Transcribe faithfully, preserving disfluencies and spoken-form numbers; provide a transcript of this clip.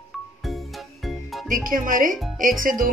देखिए हमारे एक से दो।